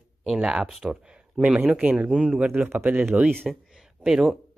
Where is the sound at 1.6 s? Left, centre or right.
Right.